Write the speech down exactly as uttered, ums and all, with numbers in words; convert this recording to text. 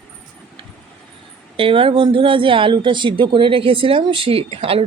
এবার বন্ধুরা, যে আলুটা সিদ্ধ করে রেখেছিলাম সেই আলু।